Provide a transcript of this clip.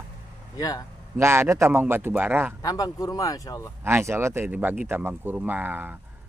Ya. Nggak ada tambang batu bara. Tambang kurma insya Allah. Nah, insya Allah dibagi tambang kurma.